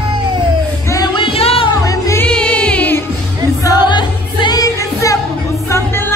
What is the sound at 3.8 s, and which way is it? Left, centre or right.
Music, left.